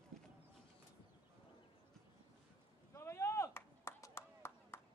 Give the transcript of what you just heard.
Go, yo!